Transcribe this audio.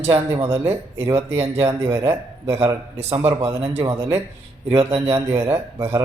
5-ാം തീയതി മുതൽ 25-ാം തീയതി വരെ ബഹ്റൈൻ, ഡിസംബർ 15 മുതൽ 25-ാം തീയതി വരെ.